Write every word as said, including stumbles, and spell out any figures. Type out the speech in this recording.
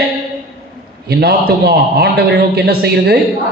என் ஆத்துமா ஆண்டவரை நோக்கி என்ன செய்கிறது?